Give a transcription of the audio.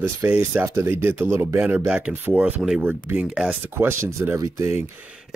Face after they did the little banner back and forth when they were being asked the questions and everything.